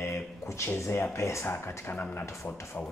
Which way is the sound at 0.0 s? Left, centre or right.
Left.